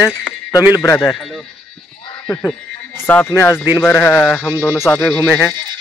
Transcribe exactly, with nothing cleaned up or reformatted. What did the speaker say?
Tamil brother साथ में आज दिन भर हम दोनों साथ में घूमे हैं।